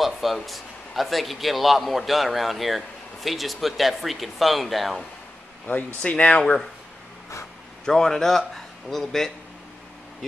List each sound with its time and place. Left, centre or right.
0.0 s a man's voice: centre
6.0 s speech: left
7.8 s a man's voice: centre